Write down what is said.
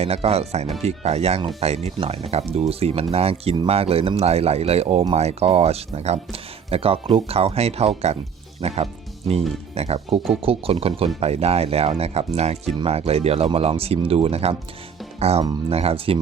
แล้วก็ใส่น้ำพริกปลาย่างลงไปนิดหน่อยนะครับ ดูสิมันน่ากินมากเลยน้ำลายไหลเลย oh my gosh นะครับ แล้วก็คลุกเคล้าให้เท่ากันนะครับ นี่นะครับคลุกคลุกคลุกคนคนคนไปได้แล้วนะครับน่ากินมากเลยเดี๋ยวเรามาลองชิมดูนะครับ นะครับชิม